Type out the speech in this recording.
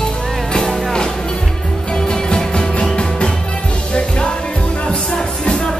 Φεγγάρι μου να ψάξεις να